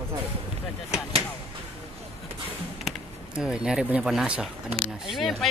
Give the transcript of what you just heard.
Uy, nari punya panasa kanina siya.